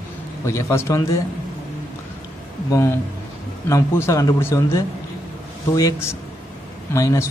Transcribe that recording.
Okay, first வந்து இப்போ நம்ம புதுசாக கண்டுபிடிச்சது வந்து 2x minus.